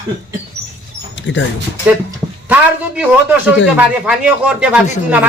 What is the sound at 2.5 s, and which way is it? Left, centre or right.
Speech, centre.